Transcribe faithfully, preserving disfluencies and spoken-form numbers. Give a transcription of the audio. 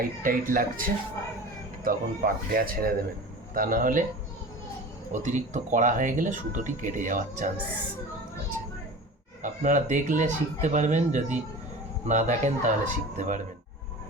Tight tight লাগছে তখন পাক দেওয়া ছেড়ে দেবেন, তা না হলে অতিরিক্ত কড়া হয়ে গেলে সুতোটি কেটে যাওয়ার চান্স আছে। আপনারা দেখলে শিখতে পারবেন, যদি না দেখেন তাহলে শিখতে পারবেন।